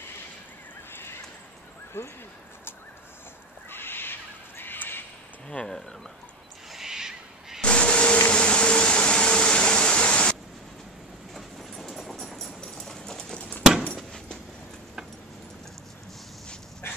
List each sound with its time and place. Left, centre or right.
0.9 s horse: left
2.0 s speech: left
3.7 s squawk: left
5.5 s speech: left
6.7 s owl: centre
7.6 s a sound: left
11.3 s train: centre
12.1 s a sound: centre
13.6 s keys jangling: centre